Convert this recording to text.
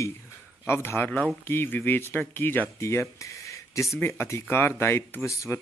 अवधारणाओं की विवेचना की जाती है, जिसमें अधिकार, दायित्व,